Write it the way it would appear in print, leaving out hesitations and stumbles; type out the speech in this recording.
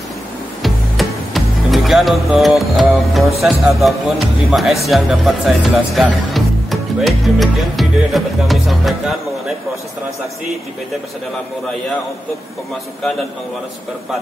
Demikian untuk proses ataupun 5S yang dapat saya jelaskan. Baik, demikian video yang dapat kami sampaikan mengenai proses transaksi di PT Persada Lampung Raya untuk pemasukan dan pengeluaran spare part.